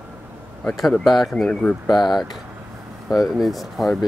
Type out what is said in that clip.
I cut it back and then it grew back, but it needs to probably be